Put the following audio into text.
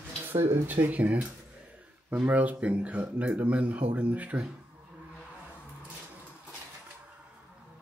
Photo taken here when rails being cut. Note the men holding the string.